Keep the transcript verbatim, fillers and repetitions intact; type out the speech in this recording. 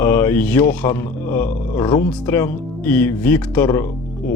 Йохан Рундстрем і Віктор.